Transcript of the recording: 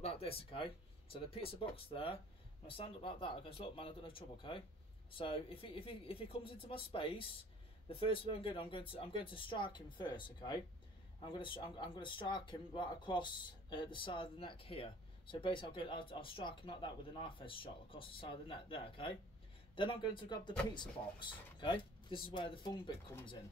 Like this, okay? So the pizza box there, I stand up like that, I go, look man, I don't have trouble, okay? So if he comes into my space, the first thing I'm going to strike him first, okay? I'm going to strike him right across the side of the neck here. So basically, I'll strike him like that with a knife edge shot across the side of the neck there, okay? Then I'm going to grab the pizza box, okay? This is where the fun bit comes in.